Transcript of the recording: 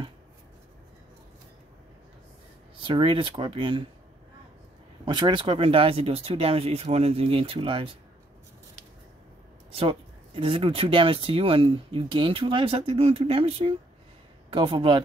Serrated Scorpion. When Serrated Scorpion dies, it deals 2 damage to each opponent and you gain 2 lives. So, does it do 2 damage to you and you gain 2 lives after doing 2 damage to you? Go for Blood.